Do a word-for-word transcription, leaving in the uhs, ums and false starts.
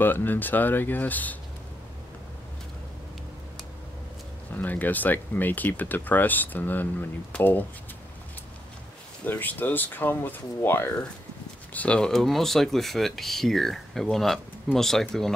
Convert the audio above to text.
Button inside, I guess. And I guess that may keep it depressed, and then when you pull, this does come with wire. So it will most likely fit here. It will not, most likely will not.